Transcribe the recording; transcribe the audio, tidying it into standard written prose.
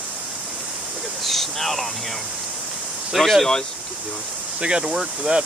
Look at the snout on him. They got, the eyes. They got to work for that.